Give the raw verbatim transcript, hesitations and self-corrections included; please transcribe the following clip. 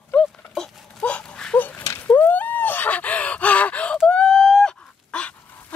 Oh, oh, oh, oh, oh, oh.